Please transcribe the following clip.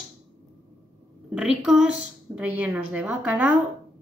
Ricos, rellenos de bacalao.